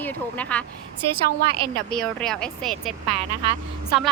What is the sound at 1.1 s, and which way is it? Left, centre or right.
Speech, centre.